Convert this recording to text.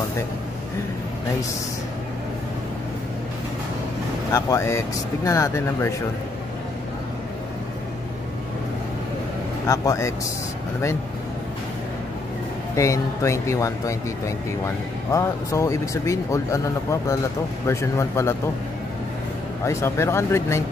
Konti. Nice. Aqua X. Tignan natin ang version. Aqua X. Ano ba yun? 10, 21, 20, 21. Ah, so ibig sabihin old ano na pa pala to. Version 1 pala to. Ayos ah, pero Android 9.